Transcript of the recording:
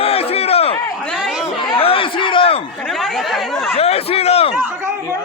Jai Sriram, Jai Sriram, Jai Sriram.